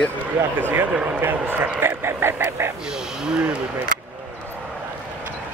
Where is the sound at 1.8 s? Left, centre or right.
Right.